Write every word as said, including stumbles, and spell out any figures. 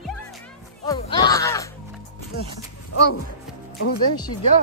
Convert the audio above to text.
Oh, ah! Oh, oh, there she goes.